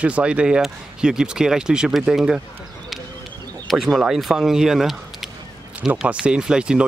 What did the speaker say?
Seite her. Hier gibt es keine rechtliche Bedenken. Euch mal einfangen hier, ne? Noch ein paar Szenen, vielleicht die neue.